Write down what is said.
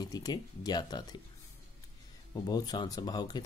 के ज्ञाता थे। वो बहुत शांत स्वभाव के।